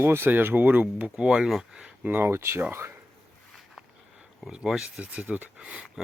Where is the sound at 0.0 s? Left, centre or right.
Right; by 1.5 s centre.